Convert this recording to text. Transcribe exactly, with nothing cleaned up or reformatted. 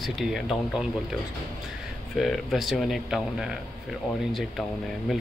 City है, downtown बोलते हैं उसको। फिर वेस्ट हेवन एक टाउन है, फिर ऑरेंज एक टाउन है, मिल।